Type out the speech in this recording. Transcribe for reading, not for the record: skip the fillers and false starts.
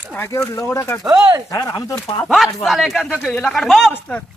আগে ওর লোগোটা কাটবো। এই স্যার, আমি তোর পা ভাগ সালে এখান থেকে, এলাকার বাপ। ওস্তাদ।